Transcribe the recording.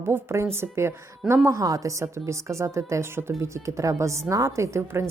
Або, в принципі, намагатися тобі сказати те, що тобі тільки треба знати, і ти, в принципі,